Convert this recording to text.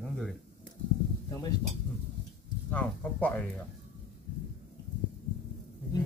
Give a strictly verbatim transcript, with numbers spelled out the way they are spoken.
นั่นเลย ยังไม่ตก อ้าวเขาปล่อยอ่ะ